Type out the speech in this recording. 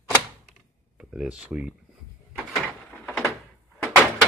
But it is sweet.